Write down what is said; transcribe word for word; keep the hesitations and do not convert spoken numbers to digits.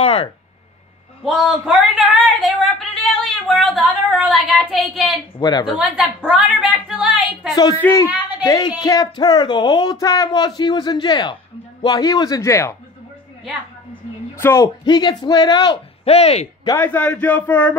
Well, according to her, they were up in an alien world, the other world that got taken. Whatever. The ones that brought her back to life. That So she, they kept her the whole time while she was in jail. While he was in jail. Yeah. So he gets let out. Hey, guy's out of jail for a